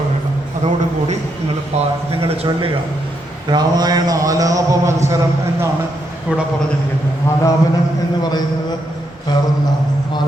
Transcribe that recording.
അതോടുകൂടി നിങ്ങൾ ചൊല്ലുക. രാമായണ ആലാപ മത്സരം എന്നാണ് ഇവിടെ പറഞ്ഞിരിക്കുന്നത്. ആലാപനം എന്ന് പറയുന്നത് വേറൊന്നാണ്.